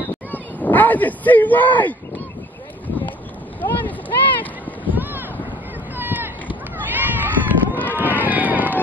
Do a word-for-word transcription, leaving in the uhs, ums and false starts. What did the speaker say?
Isaac, T right! Go on, it's a pass.